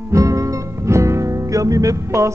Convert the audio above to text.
Que a mí me pasa.